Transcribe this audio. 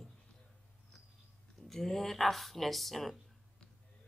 ഇത് റഫ്നെസ് ആണ്.